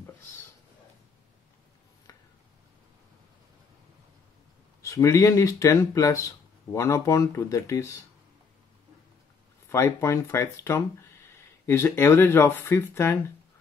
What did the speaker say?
So median is 10 plus 1 upon 2, that is 5.5 term, is the average of fifth and